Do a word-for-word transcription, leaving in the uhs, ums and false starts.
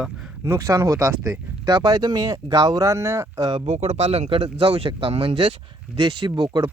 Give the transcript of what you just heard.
नुकसान होत असते. त्यापायी तुम्ही गावरान बोकड पालनकडे जाऊ शकता, म्हणजेच देशी बोकड.